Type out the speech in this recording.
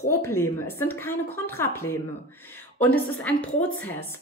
Probleme, es sind keine Kontraprobleme. Und es ist ein Prozess.